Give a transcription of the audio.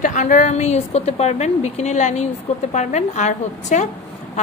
এটা under আর্মে use করতে পারবেন, বিকিনি লাইনে ইউজ করতে পারবেন, আর হচ্ছে।